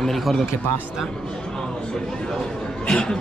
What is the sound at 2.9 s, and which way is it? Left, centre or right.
Speech, left.